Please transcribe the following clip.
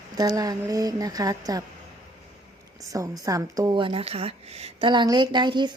ตารางเลขนะคะจับ 2 3 ตัวนะคะ ตารางเลขได้ที่